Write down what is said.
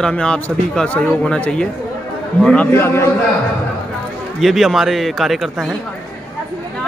में आप सभी का सहयोग होना चाहिए। और आप भी आगे आइए, ये भी हमारे कार्यकर्ता हैं।